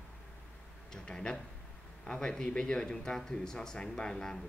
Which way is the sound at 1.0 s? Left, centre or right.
Centre.